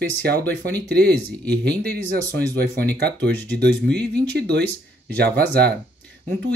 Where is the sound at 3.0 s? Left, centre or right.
Right.